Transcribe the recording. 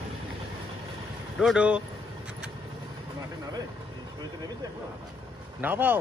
Dodo নাবাও।